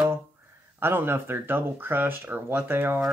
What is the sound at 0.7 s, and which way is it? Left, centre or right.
Speech, right.